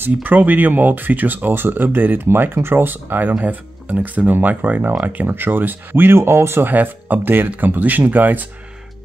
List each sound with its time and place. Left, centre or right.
0.0 s speech: right
6.7 s speech: right